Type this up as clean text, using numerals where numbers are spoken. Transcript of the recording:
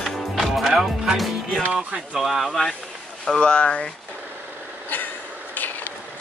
我还要拍 video，快走啊，拜拜。拜拜。